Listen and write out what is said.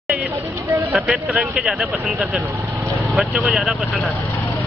सफ़ेद रंग के ज़्यादा पसंद करते लोग, बच्चों को ज़्यादा पसंद आते हैं।